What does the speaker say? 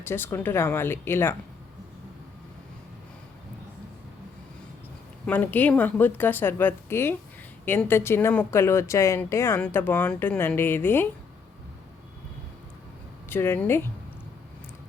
చేసుకుంటూ రావాలి. ఇలా మనకి మహబూద్ కా షర్బత్కి ఎంత చిన్న ముక్కలు వచ్చాయంటే అంత బాగుంటుందండి ఇది. చూడండి.